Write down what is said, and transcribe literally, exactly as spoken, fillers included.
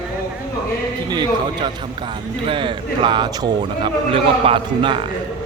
ที่นี่เขาจะทำการแล่ปลาโชว์นะครับ เรียกว่าปลาทูน่า